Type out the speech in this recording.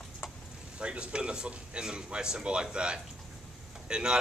So I can just put in my symbol like that and not